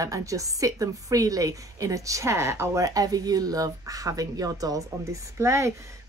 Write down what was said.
And just sit them freely in a chair or wherever you love having your dolls on display.